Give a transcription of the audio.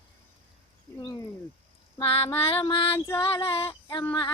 மாமரம் மாஞ்சோல அம்மா.